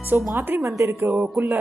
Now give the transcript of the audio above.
So மாத்ரி மந்திருக்கு.